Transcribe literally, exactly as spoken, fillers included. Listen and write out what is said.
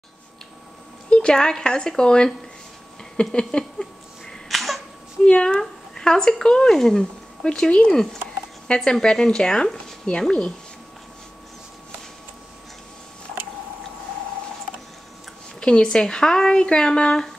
Hey Jack, how's it going? Yeah, how's it going? What you eating? Had some bread and jam? Yummy. Can you say hi, Grandma?